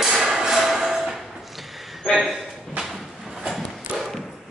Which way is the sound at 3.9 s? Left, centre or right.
Right.